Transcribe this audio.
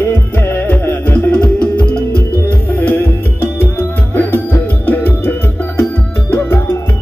แค่เดือ